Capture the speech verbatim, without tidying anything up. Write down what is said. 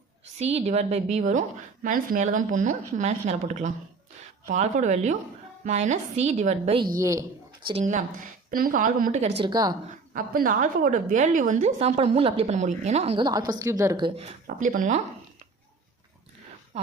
C divide by B வரும். Minus மேலே தான் போடணும். மைனஸ் மேலே போட்டுக்கலாம். இப்போ ஆல்ஃபாவோட value minus C divide by A, சரிங்களா? இப்போ நமக்கு ஆல்ஃபா மட்டும் கிடச்சிருக்கா? அப்போ இந்த ஆல்ஃபாவோட வேல்யூ வந்து சமன்பாடு மூணில் அப்ளை பண்ண முடியும். ஏன்னா அங்கே வந்து ஆல்ஃபா கியூப் தான் இருக்குது. அப்ளை பண்ணலாம்.